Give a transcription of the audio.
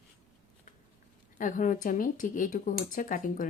এখন হচ্ছে আমি ঠিক এইটুকু হচ্ছে কাটিং করে।